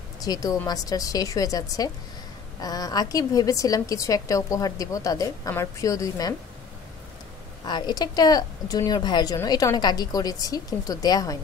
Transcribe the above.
যেহেতু মাস্টার শেষ হয়ে যাচ্ছে। আগে ভেবেছিলাম কিছু একটা উপহার দিব তাদের, আমার প্রিয় দুই ম্যাম। আর এটা একটা জুনিয়র ভাইয়ের জন্য, এটা অনেক আগে করেছি কিন্তু দেয়া হয়নি।